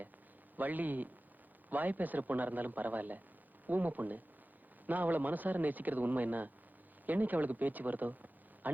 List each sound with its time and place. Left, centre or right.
0.5 s speech: right